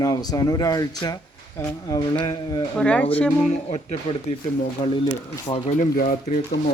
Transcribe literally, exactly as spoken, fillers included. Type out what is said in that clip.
അവസാനം ഒരാഴ്ച ആ, അവളെ എല്ലാവരിൽ നിന്നും ഒറ്റപ്പെടുത്തിയിട്ട് മുകളിൽ പകലും രാത്രിയൊക്കെ.